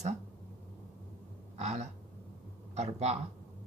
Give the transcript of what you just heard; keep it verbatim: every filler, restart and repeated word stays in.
على أربعة.